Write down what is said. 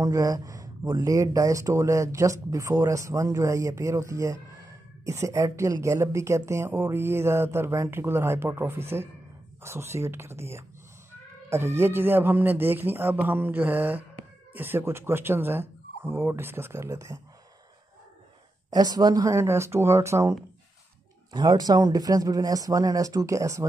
जो है वो लेट डायस्टोल है, just before S1 जो है ये अपीयर होती है। इसे एट्रियल गैलप भी कहते हैं और ये ज़्यादातर वेंट्रिकुलर हाइपरट्रॉफी से एसोसिएट करती है। अच्छा, ये चीज़ें अब हमने देख ली। अब हम जो है इससे कुछ क्वेश्चंस हैं वो डिस्कस कर लेते हैं। S1 and S2 heart sound difference between S1 and S2 के S1।